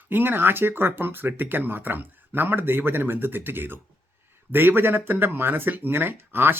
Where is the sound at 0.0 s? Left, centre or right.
Right.